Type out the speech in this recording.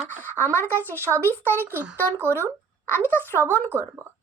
আমার কাছে সবিস্তারে কীর্তন করুন, আমি তো শ্রবণ করব।